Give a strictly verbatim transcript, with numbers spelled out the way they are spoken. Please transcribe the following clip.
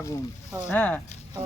আগুন। হ্যাঁ।